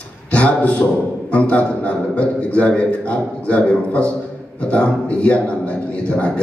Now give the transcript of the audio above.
ተሐድሶ መምጣት እንዳለበት እግዚአብሔር ቃል፣ እግዚአብሔር መንፈስ በጣም እያንዳንዳችን የተናገረ።